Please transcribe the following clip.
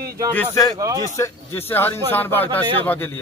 जिससे हर इंसान भागता है सेवा के लिए।